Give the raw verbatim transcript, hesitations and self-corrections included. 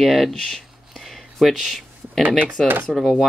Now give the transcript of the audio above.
Edge, which, and it makes a sort of a